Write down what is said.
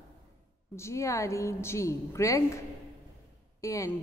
G-R-E-G, Greg, A-N-D.